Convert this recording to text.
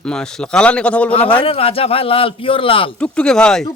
মাশাআল্লাহ, কালার নিয়ে কথা বলবো না ভাই। কালারের রাজা ভাই, লাল, পিওর লাল। টুকটুকে ভাই।